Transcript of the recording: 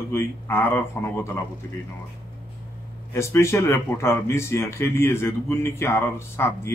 Goi añárar honó bodola bodoli no ór. Special rapporteur Miss Yanghee Lee ye zeduggún niki añárar sát diyé,